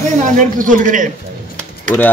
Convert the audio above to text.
நான் எடுத்து சொல்கிறேன். ஒரு.